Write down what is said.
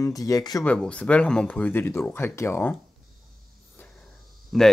뒤에 큐브의 모습을 한번 보여드리도록 할게요. 네,